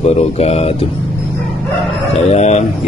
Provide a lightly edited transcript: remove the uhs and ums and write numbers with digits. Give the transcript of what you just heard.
Wabarakatuh. Saya.